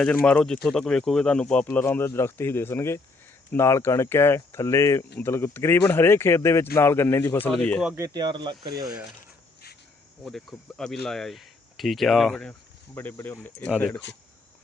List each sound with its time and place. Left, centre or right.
0.3 s speech: centre
1.7 s speech: left
8.1 s speech: right
10.2 s speech: centre
13.2 s speech: left